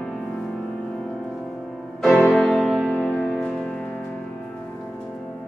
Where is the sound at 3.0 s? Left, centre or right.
Centre.